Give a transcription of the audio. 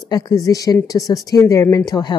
Acquisition to sustain their mental health.